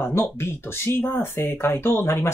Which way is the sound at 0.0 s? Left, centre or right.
Left.